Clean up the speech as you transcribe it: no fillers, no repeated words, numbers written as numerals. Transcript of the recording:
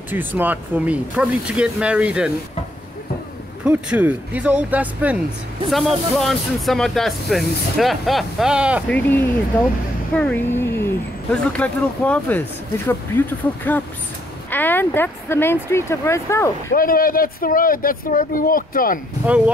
Too smart for me. Probably to get married in. Putu. These are all dustbins. Some are plants and some are dustbins. Pretty, so pretty. Those look like little guavas. They've got beautiful cups. And that's the main street of Rosebel. Well, anyway, that's the road. That's the road we walked on. Oh,